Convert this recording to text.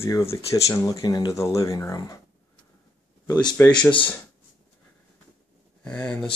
View of the kitchen looking into the living room. Really spacious. And this